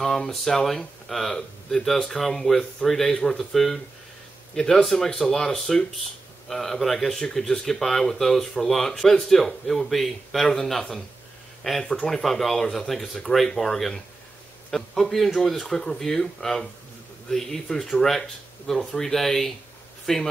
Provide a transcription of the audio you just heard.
Is selling. It does come with 3 days worth of food. It does seem like it's a lot of soups, but I guess you could just get by with those for lunch. But still, it would be better than nothing. And for $25, I think it's a great bargain. Hope you enjoyed this quick review of the eFoods Direct little 3-day FEMA.